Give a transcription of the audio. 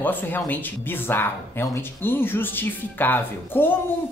Negócio realmente bizarro, realmente injustificável. Como um